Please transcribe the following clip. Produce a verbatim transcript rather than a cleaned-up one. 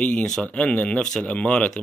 Ey insan, ennen nefsel emmârete.